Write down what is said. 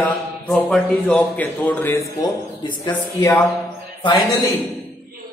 Properties of cathode rays को discuss किया। Finally.